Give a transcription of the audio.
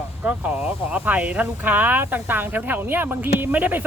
ก็ขออภัยถ้าลูกค้าต่างๆ แถวๆเนี้ยบางทีไม่ได้ไป